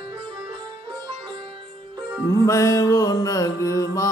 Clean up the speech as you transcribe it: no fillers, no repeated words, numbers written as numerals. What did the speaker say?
मैं वो नगमा।